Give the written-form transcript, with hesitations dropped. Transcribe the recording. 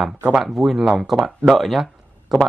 Các bạn vui lòng các bạn đợi nhá. Các bạn.